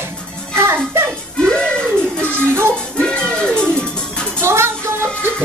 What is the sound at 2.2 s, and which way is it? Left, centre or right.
Music, right.